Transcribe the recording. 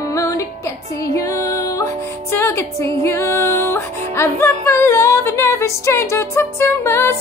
Moon to get to you, to get to you. I've looked for love in every stranger, took too much.